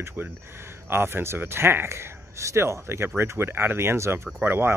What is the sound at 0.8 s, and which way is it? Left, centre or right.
Speech, right.